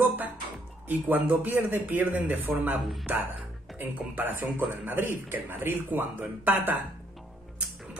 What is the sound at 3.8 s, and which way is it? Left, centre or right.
Speech, right.